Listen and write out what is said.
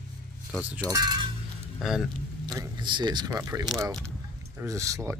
Does the job. And I think you can see it's come out pretty well. There is a slight